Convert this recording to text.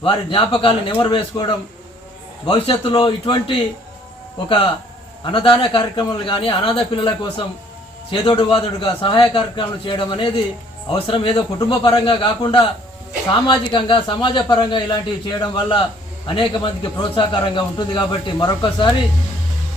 వారి జ్ఞాపకాలను నెమరు వేసుకోవడం, భవిష్యత్తులో ఇటువంటి ఒక అన్నదాన కార్యక్రమాలు కానీ అనాథ పిల్లల కోసం చేదోడు వాదోడుగా సహాయ కార్యక్రమాలు చేయడం అనేది అవసరం. ఏదో కుటుంబ పరంగా కాకుండా సామాజికంగా, సమాజపరంగా ఇలాంటివి చేయడం వల్ల అనేక మందికి ప్రోత్సాహకరంగా ఉంటుంది. కాబట్టి మరొకసారి.